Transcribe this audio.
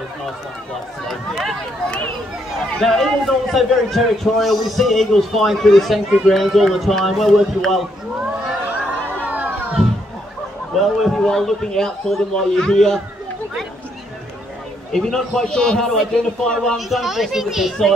Nice long flights today. Now, eagles are also very territorial. We see eagles flying through the sanctuary grounds all the time. Well worth your while. Well worth your while looking out for them while you're here. If you're not quite sure how to identify one, don't just look at their size.